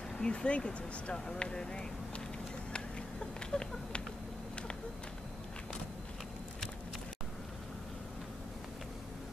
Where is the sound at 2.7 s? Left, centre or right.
Centre.